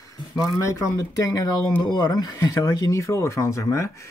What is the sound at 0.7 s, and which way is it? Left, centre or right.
Speech, left.